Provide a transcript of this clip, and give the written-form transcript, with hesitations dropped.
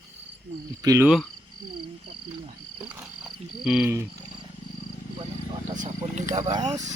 पिलू. नाही का पिलू आहे ते. वाटा सापडली का बस.